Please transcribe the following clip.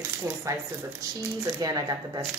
16 slices of cheese. Again, I got the best